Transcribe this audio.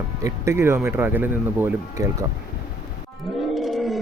8 kilometre അകലെ നിന്ന് പോലും കേൾക്കാം.